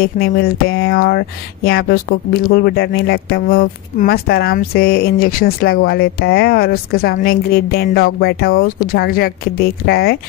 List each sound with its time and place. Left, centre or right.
0.0 s speech: left